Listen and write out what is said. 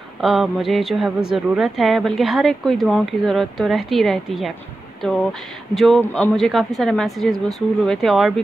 मुझे जो है वो ज़रूरत है, बल्कि हर एक कोई दुआओं की ज़रूरत तो रहती रहती है। तो जो मुझे काफ़ी सारे मैसेजेस वसूल हुए थे और भी।